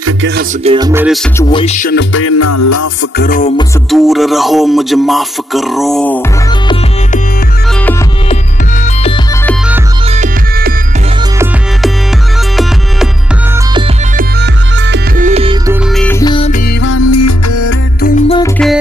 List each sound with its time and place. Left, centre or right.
0.0 s music: right
0.7 s music: centre
1.5 s music: centre; by 2.9 s left
3.2 s music: left
3.9 s speech: centre
10.1 s music: right
14.1 s music: right
15.7 s music: centre
16.8 s music: left
18.0 s music: left
18.4 s music: centre